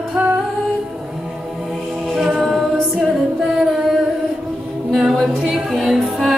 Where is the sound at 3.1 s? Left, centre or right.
Centre.